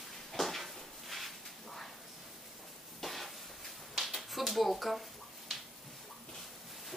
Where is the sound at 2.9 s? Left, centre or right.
Centre.